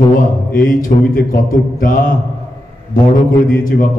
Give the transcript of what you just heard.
ছোঁয়া এই ছবিতে কতটা বড় করে দিয়েছে বা।